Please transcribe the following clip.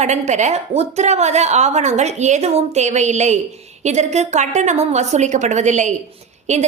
கடன் பெற உத்தரவாத ஆவணங்கள் எதுவும் தேவையில்லை. இதற்கு கட்டணமும் வசூலிக்கப்படுவதில்லை. இந்த